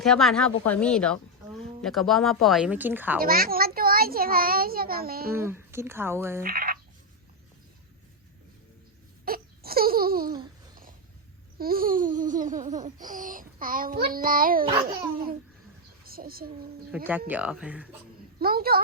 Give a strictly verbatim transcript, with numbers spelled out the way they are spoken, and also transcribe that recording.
แถวบ้านเฮาบ่ค่อยมีดอก แล้วก็บ่เอามาปล่อยมันกินเขา จะบ้างมาช่วยใช่ไหมใช่ไหม อืมกินเขาเลย ไปหมดเลย รู้จักหยอกนะ มึงจะ